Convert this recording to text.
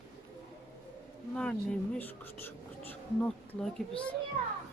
Bunlar neymiş? Küçük küçük notla gibisi.